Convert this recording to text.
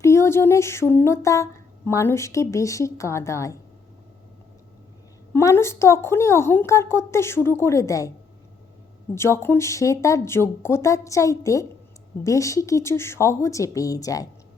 প্রিয়জনের শূন্যতা মানুষকে বেশি কাঁদায়। মানুষ তখনই অহংকার করতে শুরু করে দেয় যখন সে তার যোগ্যতার চাইতে বেশি কিছু সহজে পেয়ে যায়।